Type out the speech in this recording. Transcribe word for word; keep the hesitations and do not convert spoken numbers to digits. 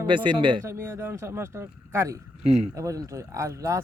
চিনবে। মাস্টার কারি হুম। এ পর্যন্ত। আর।